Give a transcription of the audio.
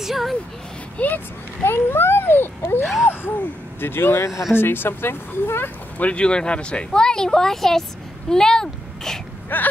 On it and Mommy. Did you learn how to say something? Yeah. What did you learn how to say? Wally waters milk.